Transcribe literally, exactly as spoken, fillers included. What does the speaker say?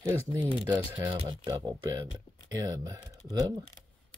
His knee does have a double bend in them.